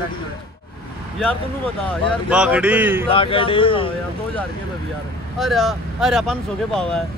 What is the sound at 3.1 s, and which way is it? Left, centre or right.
Speech, centre.